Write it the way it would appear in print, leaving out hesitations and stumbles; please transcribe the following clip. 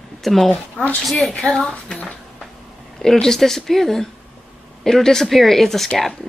It's a mole. Why don't you get it cut off then? It'll just disappear then. It'll disappear. It's a scab.